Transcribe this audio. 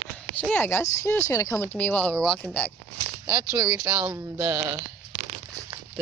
So yeah, guys, you're just gonna come with me while we're walking back. That's where we found the